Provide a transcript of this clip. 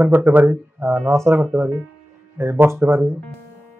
করতে পারি, নড়াচড়া করতে পারি, বসতে পারি।